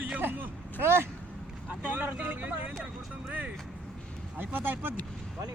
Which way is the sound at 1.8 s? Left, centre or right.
Right.